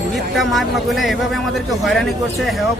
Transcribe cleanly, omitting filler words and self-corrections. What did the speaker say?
মিথ্যা মামলাগুলো এভাবে আমাদেরকে হয়রানি করছে, হেয়।